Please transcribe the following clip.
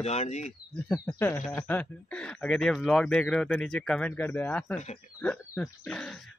जान जी। अगर ये व्लॉग देख रहे हो तो नीचे कमेंट कर दो यार।